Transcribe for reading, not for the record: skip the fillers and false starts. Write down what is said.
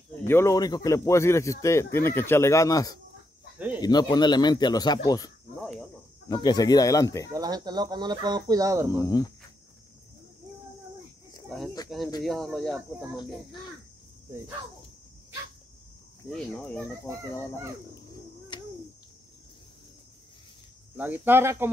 Yo lo único que le puedo decir es que usted tiene que echarle ganas y no ponerle mente a los sapos. No, yo no. No que seguir adelante. Yo a la gente loca no le pongo cuidado, hermano. La gente que es envidiosa lo lleva putas más bien. Sí. Sí, no, yo no le pongo cuidado a la gente. La guitarra como...